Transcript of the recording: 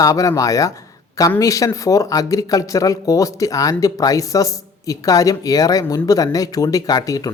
സ്ഥാപനമായ Commission for Agricultural Cost and Prices ഇക്കാര്യം ഏറെ മുൻപ് തന്നെ ചൂണ്ടിക്കാട്ടിയിട്ടുണ്ട്.